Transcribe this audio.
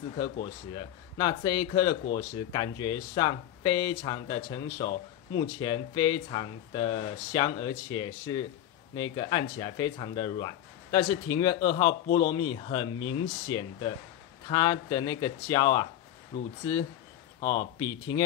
4颗果实了。那这一颗的果实感觉上非常的成熟，目前非常的香，而且是那个按起来非常的软。但是庭院2号菠萝蜜很明显的，它的那个胶啊，乳汁哦，比庭院。